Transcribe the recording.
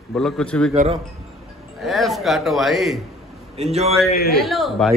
बोलो कुछ भी करो, ऐस काटो भाई, एंजॉय। भाई।